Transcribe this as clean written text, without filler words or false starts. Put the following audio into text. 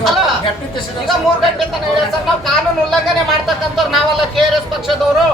ಅಲ್ಲ, ಈಗ 3 ಗಂಟೆ ತನಕ ಹೇಳಿ ಸರ್, ನಾವು ಕಾನೂನು ಉಲ್ಲಂಘನೆ ಮಾಡ್ತಕ್ಕಂಥವ್ರು ನಾವೆಲ್ಲ KRS ಪಕ್ಷದವರು.